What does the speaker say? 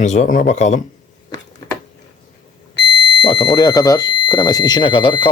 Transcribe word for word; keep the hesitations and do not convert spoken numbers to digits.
Var. Ona bakalım. Bakın oraya kadar, kremesin içine kadar.